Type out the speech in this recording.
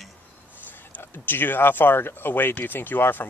How far away do you think you are from